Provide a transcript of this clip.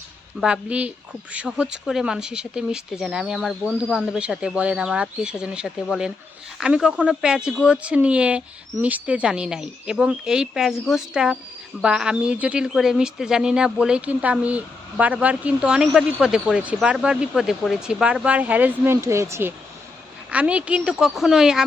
বাবলি খুব সহজ করে মানুষের সাথে মিশতে জানে। আমি আমার বন্ধু বান্ধবের সাথে বলেন, আমার আত্মীয় স্বজনের সাথে বলেন, আমি কখনো প্যাচগোছ নিয়ে মিশতে জানি নাই। এবং এই প্যাচগোছটা বা আমি জটিল করে মিশতে জানি না বলেই কিন্তু আমি বারবার কিন্তু অনেকবার বিপদে পড়েছি, বারবার বিপদে পড়েছি, বারবার হ্যারাসমেন্ট হয়েছি। আমি কিন্তু কখনোই।